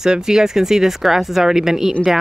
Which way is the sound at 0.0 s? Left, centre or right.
Centre.